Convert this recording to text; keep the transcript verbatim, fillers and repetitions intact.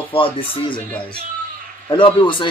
Far this season, guys. A lot of people say